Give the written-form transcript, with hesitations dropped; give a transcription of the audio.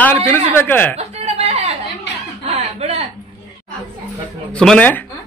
ತಿನ್ನಿಸ್ಬೇಕ ಸುಮ್ಮನೆ.